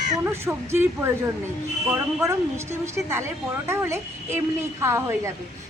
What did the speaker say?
কোনো সবজিরই প্রয়োজন নেই। গরম গরম মিষ্টি মিষ্টি তালের পরোটা হলে এমনিই খাওয়া হয়ে যাবে।